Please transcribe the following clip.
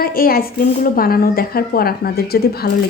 এই আইসক্রিমগুলো বানানো দেখার পর আপনাদের যদি ভালো লেগে